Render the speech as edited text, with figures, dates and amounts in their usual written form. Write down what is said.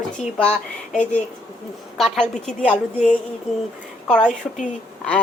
করছি, বা এই যে কাঁঠাল বিচি দিয়ে আলু দিয়ে কড়াইশুঁটি।